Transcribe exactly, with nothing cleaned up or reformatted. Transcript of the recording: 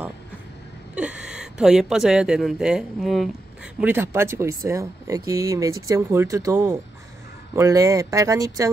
더 예뻐져야 되는데 뭐 물이 다 빠지고 있어요. 여기 매직잼 골드도 원래 빨간 잎장.